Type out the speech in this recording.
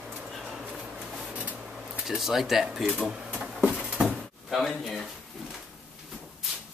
Just like that, people. Come in here.